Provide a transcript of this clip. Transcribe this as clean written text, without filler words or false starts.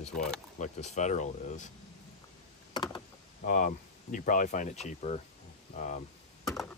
Is what like this Federal is. You can probably find it cheaper.